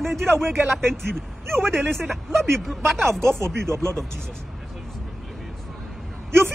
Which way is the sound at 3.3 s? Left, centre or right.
Right.